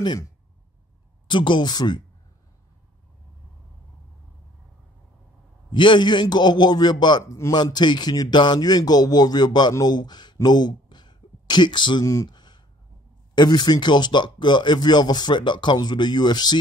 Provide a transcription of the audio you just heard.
To go through. Yeah, you ain't got to worry about man taking you down. You ain't got to worry about no kicks and everything else that every other threat that comes with the UFC.